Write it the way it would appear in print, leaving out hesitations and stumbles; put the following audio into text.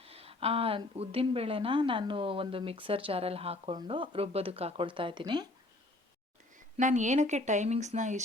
ಆ ಉದ್ದಿನ ಬೇಳೆನ ನಾನು ಒಂದು ಮಿಕ್ಸರ್ ಜಾರಲ್ಲಿ ಹಾಕ್ಕೊಂಡು ರುಬ್ಬೋದಕ್ಕೆ ಹಾಕ್ಕೊಳ್ತಾ ಇದ್ದೀನಿ. ನಾನು ಏನಕ್ಕೆ ಟೈಮಿಂಗ್ಸ್ನ.